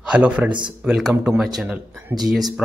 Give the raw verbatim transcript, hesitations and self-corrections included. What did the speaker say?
Hello friends, welcome to my channel G S.